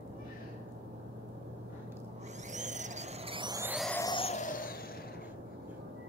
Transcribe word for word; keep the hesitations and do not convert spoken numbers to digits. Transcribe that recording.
(no speech)